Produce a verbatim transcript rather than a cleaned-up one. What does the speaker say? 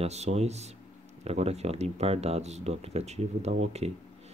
Ações. Agora aqui, ó, limpar dados do aplicativo, dá um OK.